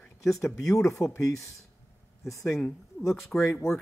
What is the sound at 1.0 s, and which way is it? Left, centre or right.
Speech, centre.